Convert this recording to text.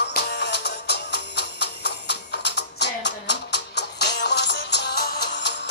Sayang ka na?